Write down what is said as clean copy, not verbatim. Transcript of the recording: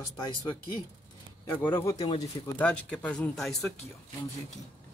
Encostar isso aqui. E agora eu vou ter uma dificuldade que é para juntar isso aqui, ó. Vamos ver aqui.